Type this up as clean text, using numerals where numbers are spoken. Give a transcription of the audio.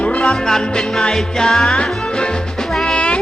รักกันเป็นไงจ๊ะ แหวน